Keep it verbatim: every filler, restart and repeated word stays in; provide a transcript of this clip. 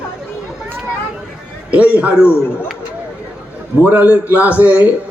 এই হারু, মোরালের ক্লাসে।